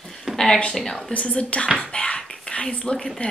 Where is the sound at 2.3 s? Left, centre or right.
Centre.